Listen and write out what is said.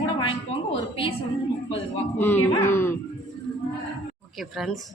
கூட வாங்கிக்கோங்க. ஒரு பீஸ் வந்து 30 ரூபா. ஓகேவா? Okay friends.